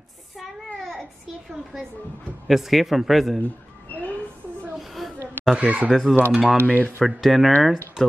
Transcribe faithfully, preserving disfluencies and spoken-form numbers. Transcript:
We're trying to escape from prison. Escape from prison? This is a prison. Okay, so this is what Mom made for dinner.